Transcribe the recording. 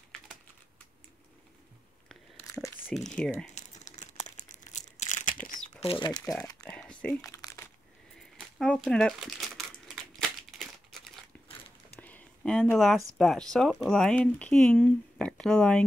Let's see here. Just pull it like that. See? I'll open it up. And the last batch. So, Lion King. Back to the Lion.